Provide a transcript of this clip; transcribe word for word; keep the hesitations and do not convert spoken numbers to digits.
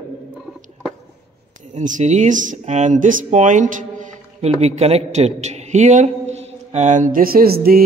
In series, and this point will be connected here, and this is the